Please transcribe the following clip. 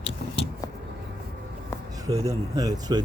Şurayı mı? Evet, şurayı.